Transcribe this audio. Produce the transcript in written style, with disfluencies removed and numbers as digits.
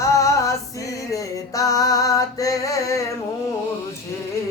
আসিরে তাতে মুর্শিদ।